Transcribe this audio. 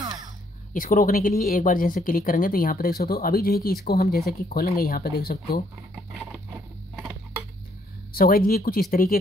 इसको रोकने के लिए एक बार जैसे क्लिक करेंगे तो यहाँ पे देख सकते हो अभी जो है कि इसको हम जैसे कि खोलेंगे, यहाँ पे देख सकते हो। सो गाइस ये कुछ इस तरीके।